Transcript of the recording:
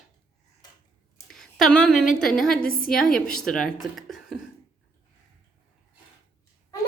Tamam Mehmet Ali, hadi siyah yapıştır artık.